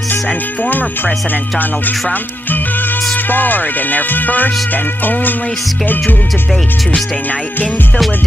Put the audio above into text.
And former President Donald Trump sparred in their first and only scheduled debate Tuesday night in Philadelphia.